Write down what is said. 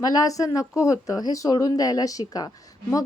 मला असं नको होतं, हे सोडून द्यायला शिका. मग.